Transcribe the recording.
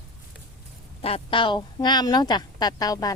ตาเต่างามเนาะจ้ะตาเต่าบ้าน